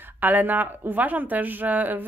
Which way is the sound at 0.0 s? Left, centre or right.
Right.